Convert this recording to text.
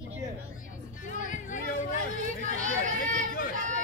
301. Make it good. Make it good.